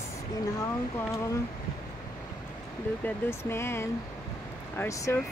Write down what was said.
In Hong Kong. Look at those men are surfing.